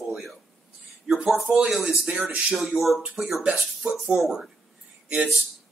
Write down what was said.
Your portfolio is there to put your best foot forward. It's